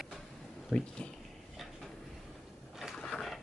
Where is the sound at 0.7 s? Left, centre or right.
Centre.